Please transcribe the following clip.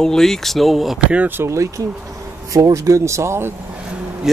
No leaks, no appearance of leaking. Floor's good and solid.